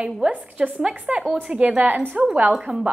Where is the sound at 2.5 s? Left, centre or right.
Centre.